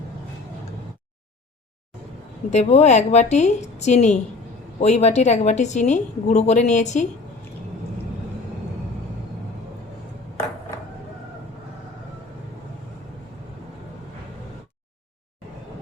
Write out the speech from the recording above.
দেব এক বাটি চিনি, ওই বাটির এক বাটি চিনি গুঁড়ো করে নিয়েছি।